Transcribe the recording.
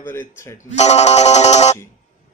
It threatens.